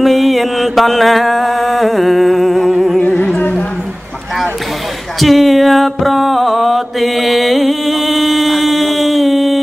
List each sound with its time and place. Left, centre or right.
0.0 s mantra: centre
3.1 s music: centre
3.3 s a sound: left
5.2 s mantra: centre